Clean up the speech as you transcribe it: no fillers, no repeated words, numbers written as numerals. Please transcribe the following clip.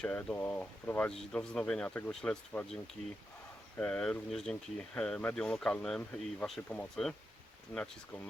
Się doprowadzić do wznowienia tego śledztwa również dzięki mediom lokalnym i Waszej pomocy, naciskom.